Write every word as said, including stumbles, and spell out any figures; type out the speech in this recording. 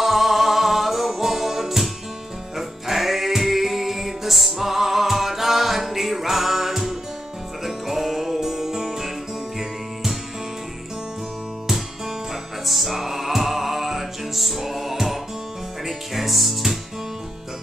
Father would have paid the smart, and he ran for the Golden Guinea. But that sergeant swore, and he kissed the